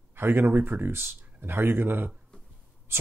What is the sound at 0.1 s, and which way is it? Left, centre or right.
Speech, right.